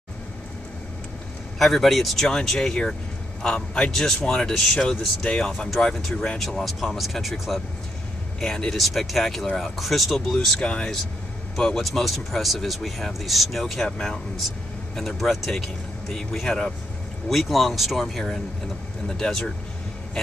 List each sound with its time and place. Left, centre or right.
1.6 s speech: centre
13.8 s speech: centre
15.0 s speech: centre